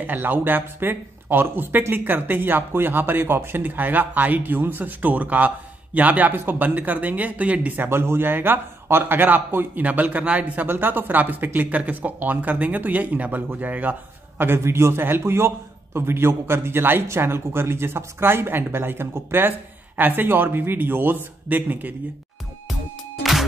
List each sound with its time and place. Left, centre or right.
0.0 s speech: right
14.4 s a man's voice: right